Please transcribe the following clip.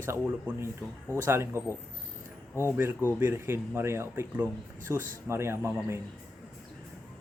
Sa ulo po nito. Uusalin ko po. O Virgo Virgen Maria Opiklong Jesus Maria Mama Men.